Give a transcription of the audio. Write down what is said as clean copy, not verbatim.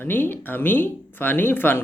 মানে আমি পানি পান।